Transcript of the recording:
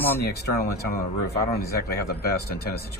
On the external antenna on the roof. I don't exactly have the best antenna situation.